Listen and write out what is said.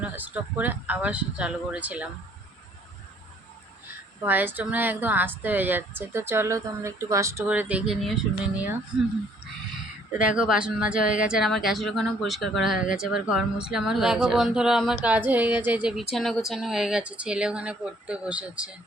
Stop করে আবার চালু করেছিলাম। ভয়েসটা মনে হয় একদম আস্তে হয়ে যাচ্ছে। তো চলো তোমরা একটু কষ্ট করে দেখে নিও, শুনে নিও। তো দেখো বাসন মাজা হয়ে গেছে, আর আমার গ্যাসের ওখানেও পরিষ্কার করা হয়ে গেছে। এবার ঘর মুছলে আমার দেখো বন্ধুরা আমার কাজ হয়ে গেছে, এই যে বিছানা গোছানো হয়ে গেছে, ছেলে ওখানে পড়তে বসেছে।